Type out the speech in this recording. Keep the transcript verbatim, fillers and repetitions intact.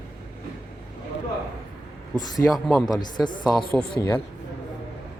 Bu siyah mandal ise sağ sol sinyal.